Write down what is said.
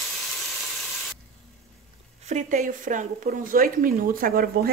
Fritei o frango por uns 8 minutos, agora vou